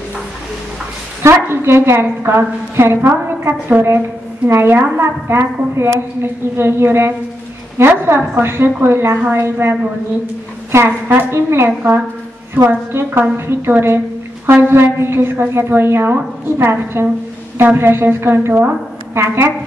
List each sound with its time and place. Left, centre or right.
1.2 s a woman's voice: right